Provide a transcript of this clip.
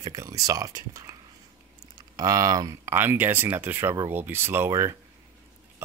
Significantly soft. I'm guessing that this rubber will be slower.